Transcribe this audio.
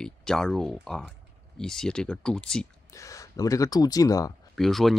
加入一些这个助剂。那么这个助剂呢，比如说你。